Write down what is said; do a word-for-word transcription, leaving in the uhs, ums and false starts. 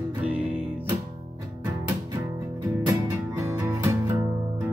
D's.